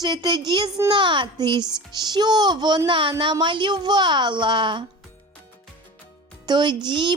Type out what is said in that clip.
Хочете дізнатись, що вона намалювала? Тоді